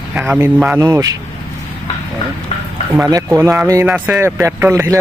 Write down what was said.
আমিন মানুষ, মানে কোন আমিন আছে পেট্রোল ঢেলে।